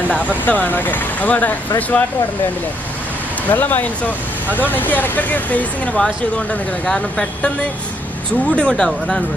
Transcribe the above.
അബദ്ധമാണ്. ഓക്കെ, അപ്പോൾ അവിടെ ഫ്രഷ് വാട്ടർ അവിടെ ഉണ്ട്, കണ്ടില്ലേ, വെള്ളം വാങ്ങി. സോ അതുകൊണ്ട് എനിക്ക് ഇടയ്ക്കിടയ്ക്ക് ഫേസ് ഇങ്ങനെ വാഷ് ചെയ്തുകൊണ്ട് നിൽക്കണം, കാരണം പെട്ടെന്ന് ചൂട് കൊണ്ടാവും, അതാണ്.